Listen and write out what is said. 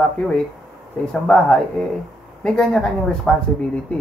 Evacuate sa isang bahay, eh, may kanya-kanyang responsibility.